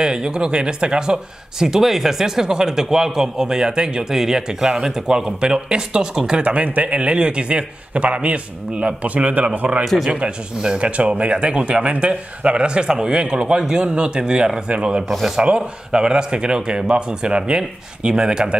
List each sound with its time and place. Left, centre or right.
0.0 s speech: centre
4.0 s speech: centre
6.4 s a man's voice: right
10.1 s speech: right